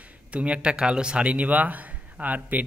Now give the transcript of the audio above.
তুমি একটা কালো শাড়ি নিবা আর পেট।